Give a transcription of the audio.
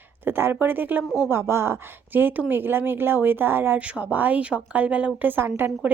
তো তারপরে দেখলাম ও বাবা, যেহেতু মেঘলা মেঘলা ওয়েদার আর সবাই সকালবেলা উঠে স্নান টান করে।